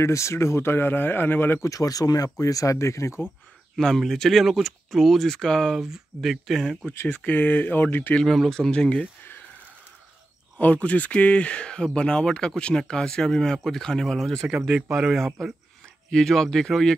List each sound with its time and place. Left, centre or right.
0.0 s speech: left
1.6 s speech: left
2.4 s speech: left
3.7 s speech: centre
5.8 s speech: centre
7.2 s speech: left
8.1 s speech: centre
10.6 s speech: left